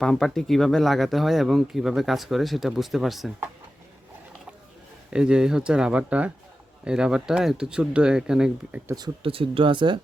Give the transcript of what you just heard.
পাম্পারটি কিভাবে লাগাতে হয় এবং কিভাবে কাজ করে সেটা বুঝতে পারছেন। এই যে এই হচ্ছে রাবারটা, এই রাবারটা একটু ছোট্ট, এখানে একটা ছোট্ট ছিদ্র আছে।